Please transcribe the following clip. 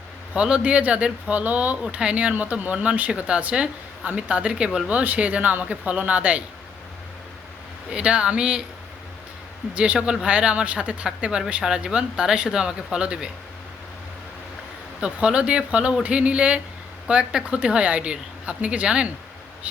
Follow দিয়ে যাদের follow উঠায় নেওয়ার মতো মন মানসিকতা আছে, আমি তাদেরকে বলবো সে যেন আমাকে ফলো না দেয়। এটা আমি যে সকল ভাইয়েরা আমার সাথে থাকতে পারবে সারা জীবন, তারাই শুধু আমাকে ফলো দেবে। তো ফলো দিয়ে ফলো উঠিয়ে নিলে কয়েকটা ক্ষতি হয় আইডির, আপনি কি জানেন?